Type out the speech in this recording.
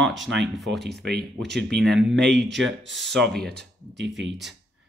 March 1943, which had been a major Soviet defeat.